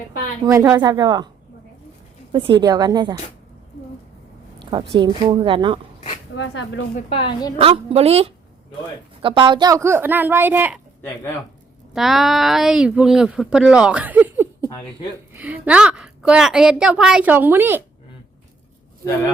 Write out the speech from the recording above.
บ่แม่นโทรศัพท์เจ้าบ่ คือสีเดียวกันแท้จ้ะ ขอบสีชมพูคือกันเนาะ ว่าซาไปลงไปป่าเนี่ย เอ้าบริ โดย กระเป๋าเจ้าคือนั่นไว้แท้ แจกแล้ว ตายพุ่นเพิ่นหลอก หากันชื่อ เนาะก็เห็นเจ้าพายสองมื้อนี่ ได้แล้ว